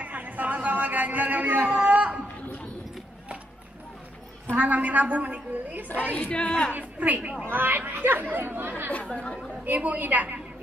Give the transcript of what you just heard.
Sama-sama Ganjar ya, Bu ya. Saha namina, Bu, meni geulis? Ida. Istri. Ibu Ida.